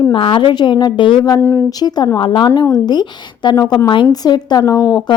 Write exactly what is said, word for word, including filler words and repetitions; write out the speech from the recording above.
Marriage అయిన day one నుంచి తను అలానే ఉంది. తను ఒక మైండ్ సెట్, తను ఒక.